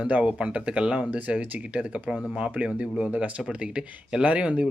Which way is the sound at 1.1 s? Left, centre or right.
Right.